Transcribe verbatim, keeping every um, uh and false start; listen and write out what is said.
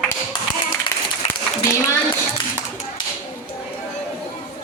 Devansh.